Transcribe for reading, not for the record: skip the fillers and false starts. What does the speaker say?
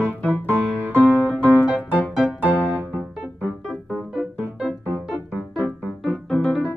(no speech)